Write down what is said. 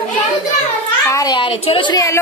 आ रहे, आ रहे। चलो श्रेया।